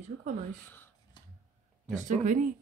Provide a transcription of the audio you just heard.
Is ook wel nice. Ja, Dus ik weet niet.